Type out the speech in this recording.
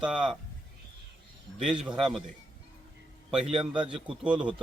आता देशभरामध्ये पहिल्यांदा जे कुतूहल होतं.